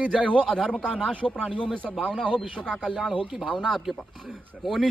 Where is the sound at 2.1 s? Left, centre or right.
Centre.